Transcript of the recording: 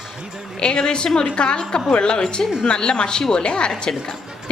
ഏകദേശം ഒരു 1/4 കപ്പ് വെള്ളം ഒഴിച്ച് ഇത് നല്ല മഷി പോലെ അരച്ചെടുക്കാം.